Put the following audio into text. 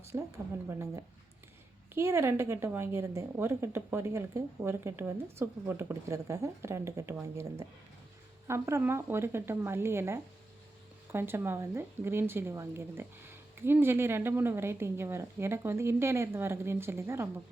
பாக்ஸில் கமெண்ட் பண்ணுங்கள். கீரை 2 கட்டு வாங்கியிருந்தேன். ஒரு கட்டு பொரியலுக்கு, ஒரு கட்டு வந்து சூப்பு போட்டு குடிக்கிறதுக்காக 2 கட்டு வாங்கியிருந்தேன். அப்புறமா ஒரு கட்டு மல்லி இலை, கொஞ்சமாக வந்து க்ரீன் சில்லி வாங்கியிருந்தேன். Green chilli 2-3 variety இங்கே வரும். எனக்கு வந்து இந்தியாவிலேருந்து வர க்ரீன் சில்லி தான் ரொம்ப.